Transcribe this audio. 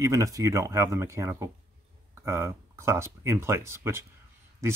Even if you don't have the mechanical clasp in place, which these